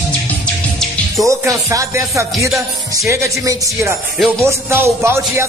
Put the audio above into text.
Tô cansado dessa vida, chega de mentira. Eu vou chutar o balde e a